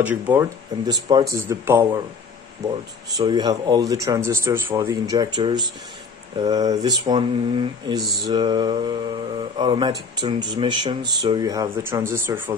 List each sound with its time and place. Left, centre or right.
0.0 s speech: centre